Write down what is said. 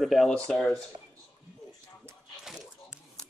The Dallas Stars.